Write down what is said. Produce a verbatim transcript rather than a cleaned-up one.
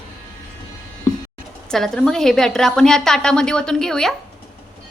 चला तर मग हे बॅटर आपण ह्या ताटामध्ये ओतून घेऊया.